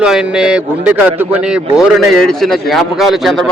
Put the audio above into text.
ఆయన్ని గుండెకి హత్తుకుని బోరున ఏడిచిన జ్ఞాపకాలు చంద్రబాబు.